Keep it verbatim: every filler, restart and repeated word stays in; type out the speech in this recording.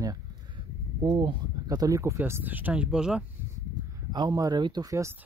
U katolików jest Szczęść Boże, a u Mariawitów jest.